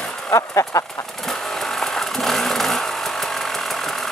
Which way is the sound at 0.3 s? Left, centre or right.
Left.